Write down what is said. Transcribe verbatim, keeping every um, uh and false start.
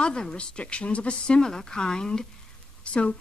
Other restrictions of a similar kind. So.